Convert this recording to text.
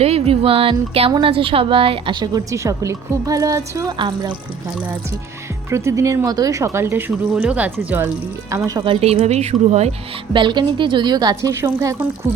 Hello everyone, কেমন আছে সবাই? আশা করছি সকলে খুব ভালো আছো, আমরাও খুব ভালো আছি। প্রতিদিনের মতোই সকালটা শুরু হলো গাছে জল দিয়ে। আমার সকালটা এইভাবেই শুরু হয়। ব্যালকনিতে যদিও গাছের সংখ্যা এখন খুবই